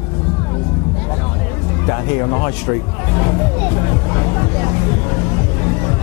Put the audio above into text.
Down here on the high street.